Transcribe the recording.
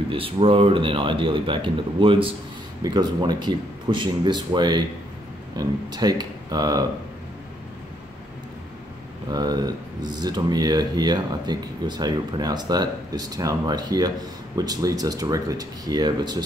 This road and then ideally back into the woods, because we want to keep pushing this way and take Zhytomyr here, I think is how you pronounce that, this town right here, which leads us directly to Kiev. It's just